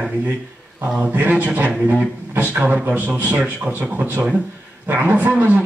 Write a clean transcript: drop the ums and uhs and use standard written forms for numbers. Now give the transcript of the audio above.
हामीले धेरैचोटि हामीले डिस्कभर गर्छौँ, सर्च गर्छौँ, खोज्छौँ, होइन? तर हाम्रो फिल्ममा चाहिँ।